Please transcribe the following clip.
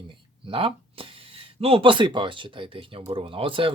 Да? Ну, посипалась, читайте, їхня оборона. Оце.